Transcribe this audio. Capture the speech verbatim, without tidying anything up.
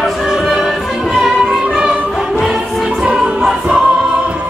And listen to my song.